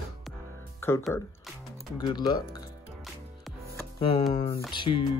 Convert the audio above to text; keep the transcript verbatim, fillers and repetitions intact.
Code card. Good luck. One, two.